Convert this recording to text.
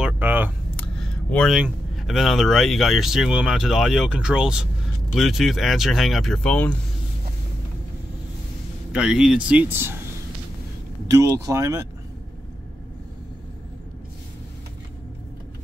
Warning. And then on the right, you got your steering wheel mounted audio controls, Bluetooth, answer and hang up your phone. Got your heated seats, dual climate.